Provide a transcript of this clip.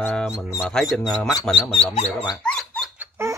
Mình mà thấy trên mắt mình á, mình lụm về các bạn.